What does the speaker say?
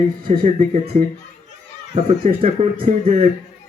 শেষের দিকে ছিট। তারপর চেষ্টা করছি যে।